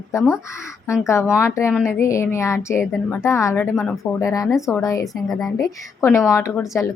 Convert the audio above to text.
మొత్తము. ఇంకా వాటర్ ఏమనేది ఏమి యాడ్ చేయొద్దు అనమాట. ఆల్రెడీ మనం పౌడర్ అని సోడా వేసాం కదండి, కొన్ని వాటర్ కూడా.